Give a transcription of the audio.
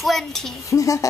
20.